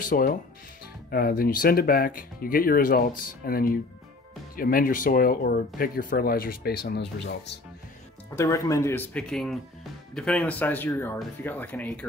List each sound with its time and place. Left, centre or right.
0.1 s speech: left
8.4 s speech: centre